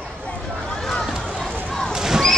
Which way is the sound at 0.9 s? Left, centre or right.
Centre.